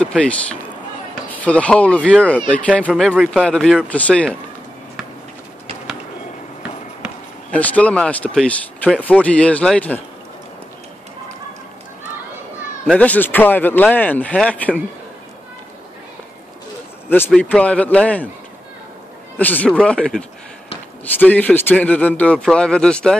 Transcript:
Masterpiece for the whole of Europe. They came from every part of Europe to see it. And it's still a masterpiece 40 years later. Now this is private land. How can this be private land? This is a road. Steve has turned it into a private estate.